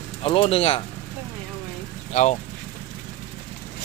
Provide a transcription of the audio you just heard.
เอาโลนึงอ่ะ เครื่องในเอาไหม เอา